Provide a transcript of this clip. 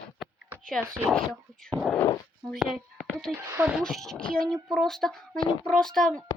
Сейчас я еще хочу взять вот эти подушечки, они просто.